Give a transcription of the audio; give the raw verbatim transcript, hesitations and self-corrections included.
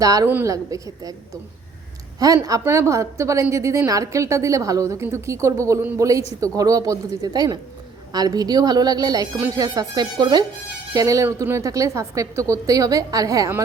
দারুণ লাগবে খেতে একদম। হ্যাঁ, আপনারা ভাবতে পারেন যে দিদি নারকেলটা দিলে ভালো হতো, কিন্তু কী করবো বলুন, বলেইছি তো ঘরোয়া পদ্ধতিতে, তাই না? আর ভিডিও ভালো লাগলে like, comment, share, subscribe করবেন। চ্যানেলে নতুন হয়ে থাকলে সাবস্ক্রাইব তো করতেই হবে। আর হ্যাঁ, আমার।